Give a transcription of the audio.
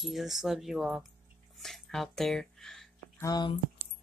Jesus loves you all out there.